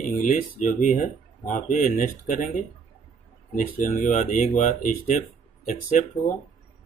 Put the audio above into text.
English जो भी है वहाँ पे नेक्स्ट करेंगे। नेक्स्ट करने के बाद एक बार स्टेप एक्सेप्ट हुआ।